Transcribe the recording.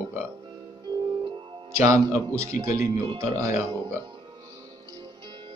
होगा। चांद अब उसकी गली में उतर आया होगा।